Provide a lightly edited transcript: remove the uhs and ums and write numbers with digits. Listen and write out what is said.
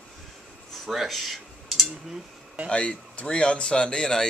Fresh. I ate 3 on Sunday and I